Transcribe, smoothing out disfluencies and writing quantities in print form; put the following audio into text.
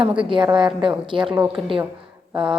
നമുക്ക് gear വയറിന്റെയോ gear ലോക്കിന്റെയോ.